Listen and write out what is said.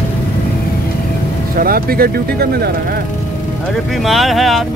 शराब पी के ड्यूटी करने जा रहा है। अरे बीमार है आदमी।